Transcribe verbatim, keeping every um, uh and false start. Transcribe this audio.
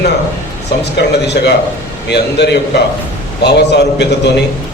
సంస్కరణ దిశగా మీ అందరి యొక్క భావసారూప్యతతోని.